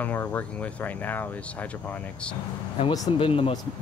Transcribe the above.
One we're working with right now is hydroponics. And what's been the most